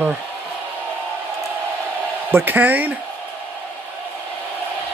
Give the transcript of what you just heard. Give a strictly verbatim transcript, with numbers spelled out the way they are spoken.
But Kane.